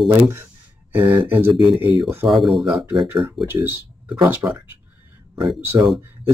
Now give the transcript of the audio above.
Length, and ends up being a orthogonal vector, which is the cross product, right? So